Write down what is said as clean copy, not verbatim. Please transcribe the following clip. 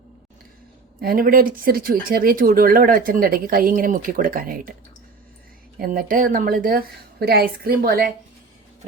ഞാനിവിടെ ഒരു ചെറിയ ചൂടുവെള്ളം ഇവിടെ വെച്ചിട്ടുണ്ട് ഇടയ്ക്ക് കൈ ഇങ്ങനെ മുക്കി കൊടുക്കാനായിട്ട്. എന്നിട്ട് നമ്മളിത് ഒരു ഐസ്ക്രീം പോലെ.